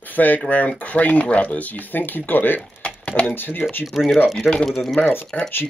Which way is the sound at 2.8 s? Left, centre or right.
Left.